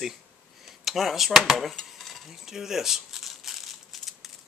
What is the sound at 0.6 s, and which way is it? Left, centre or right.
Cutlery, centre.